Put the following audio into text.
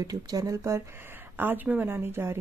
YouTube channel पर। आज मैं बनाने जा रही